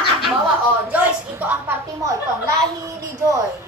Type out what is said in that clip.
Bawa, oh, Joyce, ito ang parte mo. Ito ang lahi ni Joy.